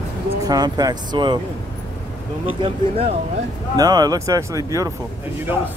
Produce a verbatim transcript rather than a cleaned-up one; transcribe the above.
It's compact soil. Yeah. Don't look empty now, right? No, it looks actually beautiful. And you don't.